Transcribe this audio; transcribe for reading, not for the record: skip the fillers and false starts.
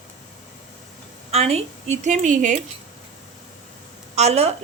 आणि इथे मी हे आलं.